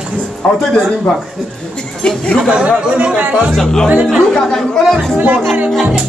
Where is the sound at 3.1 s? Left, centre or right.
Right.